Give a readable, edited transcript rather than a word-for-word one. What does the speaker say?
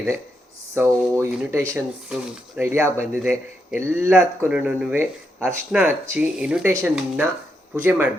ಇದೆ. So invitations ರೆಡಿಯಾಗಿ ಬಂದಿದೆ. ಎಲ್ಲದಕ್ಕೂ ಅರ್ಶಿನ ಹಚ್ಚಿ ಇನ್ವಿಟೇಷನ್ನ ಪೂಜೆ ಮಾಡಬೇಕು.